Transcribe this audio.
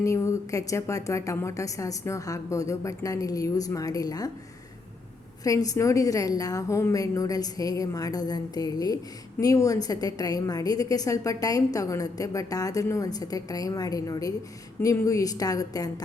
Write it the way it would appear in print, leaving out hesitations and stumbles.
ನೀವು ಕೆಚಪ್ ಅಥವಾ ಟೊಮೊಟೊ ಸಾಸ್ನೂ ಹಾಕ್ಬೋದು, ಬಟ್ ನಾನಿಲ್ಲಿ ಯೂಸ್ ಮಾಡಿಲ್ಲ. ಫ್ರೆಂಡ್ಸ್, ನೋಡಿದ್ರಲ್ಲ home made noodles ಹೇಗೆ ಮಾಡೋದಂತೇಳಿ. ನೀವು ಒಂದು ಸತಿ ಟ್ರೈ ಮಾಡಿ. ಇದಕ್ಕೆ ಸ್ವಲ್ಪ ಟೈಮ್ ತೊಗೊಳುತ್ತೆ, ಬಟ್ ಆದ್ರೂ ಒಂದು ಸತಿ ಟ್ರೈ ಮಾಡಿ ನೋಡಿ, ನಿಮಗೂ ಇಷ್ಟ ಆಗುತ್ತೆ ಅಂತ.